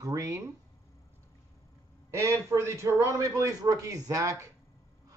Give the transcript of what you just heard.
Green. And for the Toronto Maple Leafs rookie, Zach